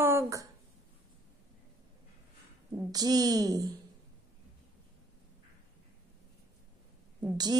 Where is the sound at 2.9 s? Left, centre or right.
Centre.